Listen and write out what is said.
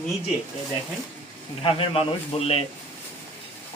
নিজে দেখেন, গ্রামের মানুষ বললে।